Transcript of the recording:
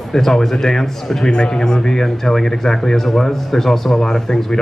It's always a dance between making a movie and telling it exactly as it was. There's also a lot of things we